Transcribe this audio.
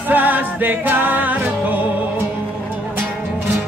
De cartón.